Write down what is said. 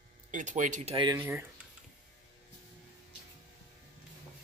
It's way too tight in here.